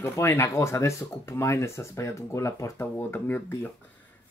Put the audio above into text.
Poi una cosa, adesso Koopmeiners ha sbagliato un gol a porta vuota, mio Dio.